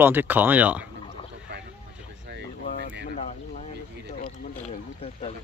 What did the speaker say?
Loj thiaj khov yom.